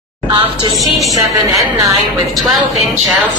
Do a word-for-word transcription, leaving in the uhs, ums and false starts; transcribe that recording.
After C seven N nine with twelve inch L.